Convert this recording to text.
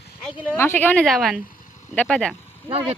मावशे घेऊन जावान दपा दा.